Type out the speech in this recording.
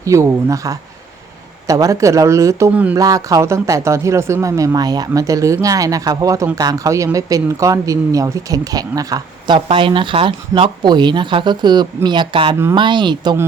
อยู่นะคะ แต่ว่าถ้าเกิดเรารื้อตุ้มรากเขาตั้งแต่ตอนที่เราซื้อมาใหม่ๆอ่ะมันจะรื้อง่ายนะคะ เพราะว่าตรงกลางเขายังไม่เป็นก้อนดินเหนียวที่แข็งๆนะคะ ต่อไปนะคะน็อกปุ๋ยนะคะก็คือมีอาการไหม้ตรง